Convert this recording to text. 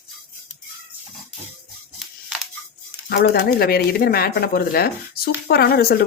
அவ்வளோதாங்க. இதில் வேறு எதுவுமே நம்ம ஆட் பண்ண போகிறதில்ல. சூப்பரான ரிசல்ட்.